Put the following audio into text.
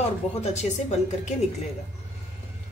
और बहुत अच्छे से बन करके निकलेगा।